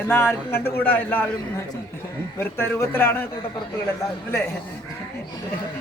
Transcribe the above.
എന്നാ ആർക്കും കണ്ടുകൂടാ, എല്ലാവരും വെറുത്ത രൂപത്തിലാണ് കൂട്ടപ്പുറപ്പുകൾ എല്ലാവരും അല്ലേ?